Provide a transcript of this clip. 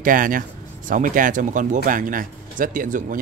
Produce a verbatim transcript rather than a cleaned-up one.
K nhá, sáu mươi k cho một con búa vàng như này, rất tiện dụng.